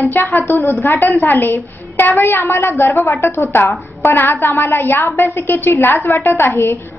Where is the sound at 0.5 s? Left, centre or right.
Left.